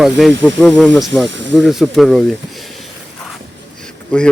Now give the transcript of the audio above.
Навіть попробував на смак. Дуже суперові.